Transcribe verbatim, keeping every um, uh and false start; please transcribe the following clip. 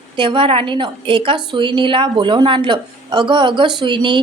तेव्हा राणीनं एका सुईणीला बोलावून आणलं. अगं अगं सुईणी.